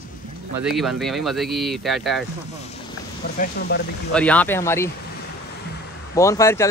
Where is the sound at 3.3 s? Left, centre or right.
Left.